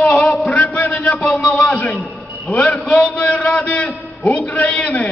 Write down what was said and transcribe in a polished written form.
Припинення повноважень Верховної Ради України.